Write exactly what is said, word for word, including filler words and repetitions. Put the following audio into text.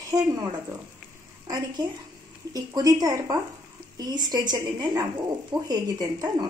ಹೇಗೆ ನೋಡೋದು? ಅದಕ್ಕೆ ಈ ಕುದೀತಾ ಇರುವ ಈ ಸ್ಟೇಜಲ್ಲಿನೇ ನಾವು ಉಪ್ಪು ಹೇಗಿದೆ ಅಂತ ನೋಡಿ.